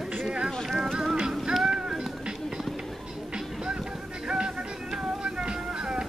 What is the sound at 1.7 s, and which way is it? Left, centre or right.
Music, centre.